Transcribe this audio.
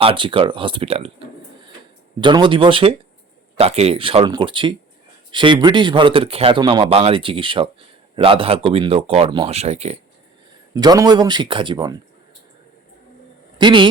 RG Kar hospital. জন্মদিবসে তাকে স্মরণ করছি, সেই ব্রিটিশ ভারতের খ্যাতনামা বাঙালি চিকিৎসক রাধা গোবিন্দ কর মহাশয়কে। জন্ম এবং শিক্ষা জীবন। তিনি